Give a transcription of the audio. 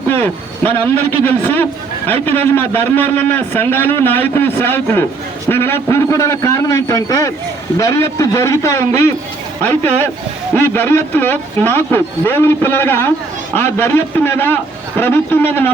మన అందరికీ తెలుసు. అయితే ఈరోజు మా ధర్మవరంలో ఉన్న సంఘాలు, నాయకులు, సేవకులు మేము ఇలా కూడుకోవడానికి కారణం ఏంటంటే దర్యాప్తు జరుగుతూ ఉంది. అయితే ఈ దర్యాప్తులో మాకు దేవుని పిల్లలుగా ఆ దర్యాప్తు మీద, ప్రభుత్వం మీద.